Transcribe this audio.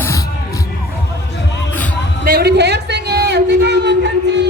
네, 우리 대학생의 뜨거운 편지.